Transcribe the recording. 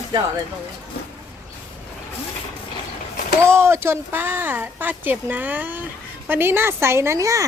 จอดอะไรตรงนี้ โอ้ชนป้า ป้าเจ็บนะ วันนี้หน้าใสนะเนี่ย